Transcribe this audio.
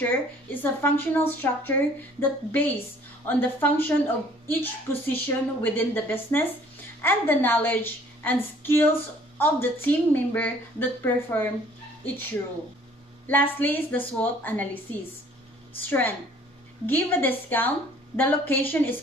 Is a functional structure that based on the function of each position within the business and the knowledge and skills of the team member that perform each role. Lastly is the SWOT analysis. Strength. Give a discount. The location is